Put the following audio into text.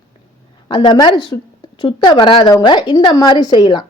அந்த மாதிரி சுத்த வராதவங்க இந்த மாதிரி செய்யலாம்.